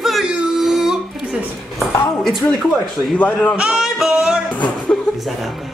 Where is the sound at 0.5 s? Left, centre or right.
Centre.